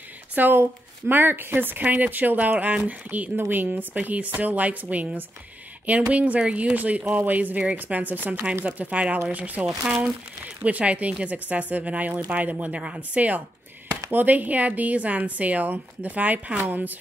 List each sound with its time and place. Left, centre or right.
0.3 s a woman's voice: right
3.3 s speech: right
3.7 s a woman's voice: right
9.7 s speech: centre
10.4 s a woman's voice: right